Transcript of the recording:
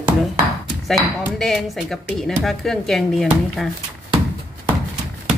เลยใส่หอมแดงใส่กะปินะคะ เครื่องแกงเลียงนี่ค่ะ